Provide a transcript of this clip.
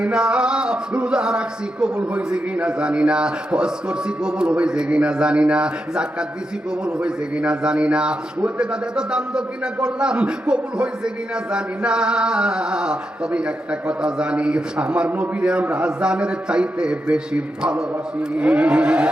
না, রোজা রাখছি কবুল হয়েছে কিনা জানি না, হজ করছি কবুল হয়েছে কিনা জানি না, যাকাত দিছি কবুল হয়েছে কিনা জানি না, ওতে কাঁধে তো দান দক্ষিণা করলাম কবুল হয়েছে কিনা জানি না। তবে একটা কথা জানি, আমার নবীরে আমরা জানের চাইতে বেশি ভালোবাসি।